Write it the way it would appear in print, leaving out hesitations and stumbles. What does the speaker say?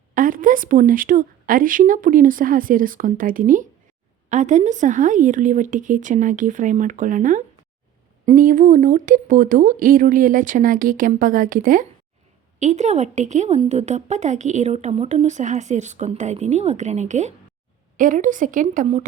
ಅರ್ಧ ಸ್ಪೂನಷ್ಟು ಅರಿಶಿನ ಪುಡಿನೂ ಸಹ ಸೇರಿಸ್ಕೊತಾ ಇದ್ದೀನಿ. ಅದನ್ನು ಸಹ ಈರುಳ್ಳಿ ಒಟ್ಟಿಗೆ ಚೆನ್ನಾಗಿ ಫ್ರೈ ಮಾಡ್ಕೊಳ್ಳೋಣ. ನೀವು ನೋಡ್ತಿರ್ಬೋದು, ಈರುಳ್ಳಿ ಎಲ್ಲ ಚೆನ್ನಾಗಿ ಕೆಂಪಗಾಗಿದೆ. ಇದರ ಒಟ್ಟಿಗೆ ಒಂದು ದಪ್ಪದಾಗಿ ಇರೋ ಟೊಮೊಟೊನೂ ಸಹ ಸೇರಿಸ್ಕೊತಾ ಇದ್ದೀನಿ ಒಗ್ಗರಣೆಗೆ. 2 ಸೆಕೆಂಡ್ ಟೊಮೊಟೊ.